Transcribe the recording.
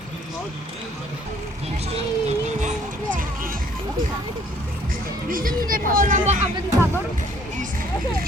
Wiecie, tutaj było Lambo Aventador?